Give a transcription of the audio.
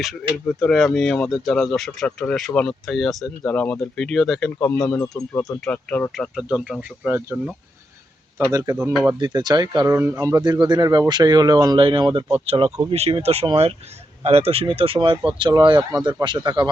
এর ভিতরে আমি আমাদের যারা যশোর ট্রাক্টরের শুভানুধ্যায়ী আছেন, যারা আমাদের ভিডিও দেখেন কম দামে নতুন পুরাতন ট্রাক্টর ও ট্রাক্টর যন্ত্রাংশ ক্রয়ের জন্য, তাদেরকে ধন্যবাদ দিতে চাই। কারণ আমরা দীর্ঘদিনের ব্যবসায়ী হলেও অনলাইনে আমাদের পথ চলা খুবই সীমিত সময়ের, আর এত সীমিত সময়ের পথ চলায় আপনাদের পাশে থাকা।